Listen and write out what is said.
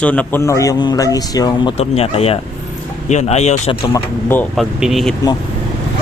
So napuno yung langis yung motor niya, kaya yun, ayaw siya tumakbo pag pinihit mo.